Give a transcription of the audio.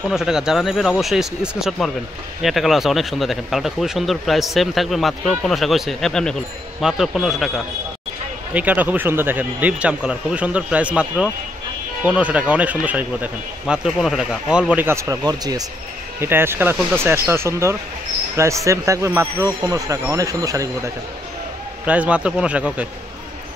1500 টাকা। যারা নেবেন অবশ্যই স্ক্রিনশট মারবেন। এই একটা কালার আছে, অনেক সুন্দর দেখেন, কালারটা খুবই সুন্দর, প্রাইস সেম থাকবে মাত্র 1500 টাকা। হয়েছে এমনি খুল, মাত্র 1500 টাকা। এই কালারটা খুবই সুন্দর দেখেন, ডিপ জাম কালার, খুবই সুন্দর, প্রাইস মাত্র 1500 টাকা। অনেক সুন্দর শাড়িগুলো দেখেন, মাত্র 1500 টাকা। অল বডি কাজ করা, গর্জিয়াস। এটা অ্যাশ কালার খুলতেছে, অ্যাশটাও সুন্দর, প্রাইস সেম থাকবে মাত্র 1500 টাকা। অনেক সুন্দর শাড়িগুলো দেখেন, প্রাইস মাত্র 1500 টাকা। ওকে।